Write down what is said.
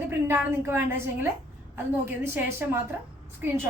പ്രിന്റാണ് നിങ്ങൾക്ക് വേണ്ടത് വെച്ചെങ്കിൽ അത് നോക്കിയതിന് ശേഷം മാത്രം സ്ക്രീൻഷോട്ട്.